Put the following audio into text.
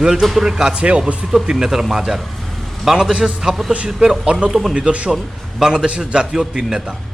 জুয়েল চত্বরের কাছে অবস্থিত তিন নেতার মাজার বাংলাদেশের স্থাপত্য শিল্পের অন্যতম নিদর্শন, বাংলাদেশের জাতীয় তিন নেতা।